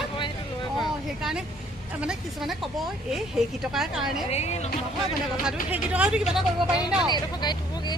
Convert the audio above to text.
অঁ, সেইকাৰণে মানে কিছুমানে ক'ব এই সেইকেইটকাৰ কাৰণে। নহয়, মানে কথাটো সেইকেইটকাতো কিবা এটা কৰিব পাৰি ন। এইডোখৰ গাড়ীত থ'বগৈ।